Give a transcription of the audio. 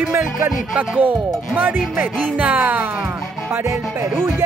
Melcanipaco, Mari Medina, para el Perú y